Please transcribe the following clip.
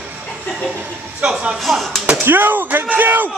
Let's go, son. Come on. It's you! It's you!